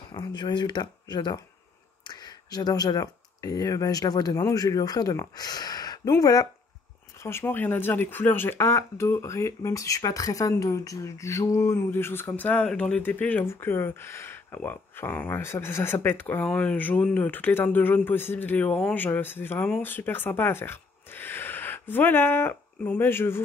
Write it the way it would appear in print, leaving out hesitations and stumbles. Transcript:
Hein, du résultat. J'adore. J'adore, j'adore. Et bah, je la vois demain, donc je vais lui offrir demain. Donc voilà. Franchement, rien à dire. Les couleurs, j'ai adoré. Même si je suis pas très fan du jaune ou des choses comme ça. Dans les DP, j'avoue que... Ah, waouh. Enfin, ouais, ça pète, quoi. Hein. Jaune, toutes les teintes de jaune possibles, les oranges, c'est vraiment super sympa à faire. Voilà. Bon, ben, je vous